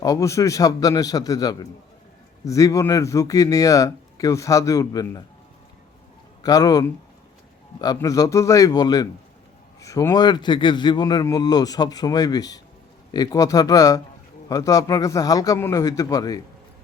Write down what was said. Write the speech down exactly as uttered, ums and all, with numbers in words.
অবশ্যই সাবধানের সাথে যাবেন। জীবনের ঝুঁকি নিয়ে কেউ ছাদে উঠবেন না, কারণ আপনি যত যাই বলেন, সময়ের থেকে জীবনের মূল্য সব সময় বেশি। এই কথাটা হয়তো আপনার কাছে হালকা মনে হইতে পারে।